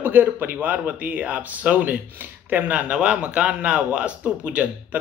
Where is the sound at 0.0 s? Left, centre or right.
Right.